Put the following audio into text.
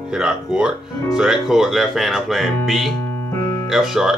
Hit our chord. So that chord, left hand, I'm playing B, F sharp.